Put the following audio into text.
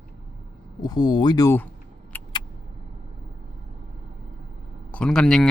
โอ้โหดู ขนกันยังไง